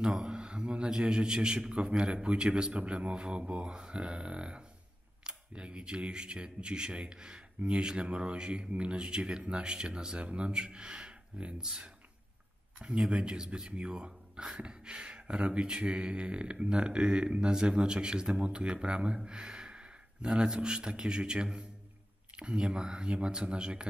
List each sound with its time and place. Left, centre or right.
0.0 s a man's voice: centre